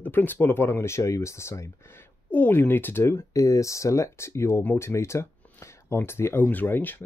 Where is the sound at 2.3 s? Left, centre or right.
Left.